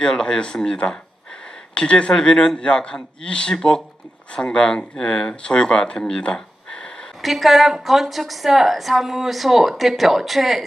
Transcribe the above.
해결하였습니다. 기계 설비는 약 한 20억 상당 소요가 됩니다. 빛가람 건축사 사무소 대표 최.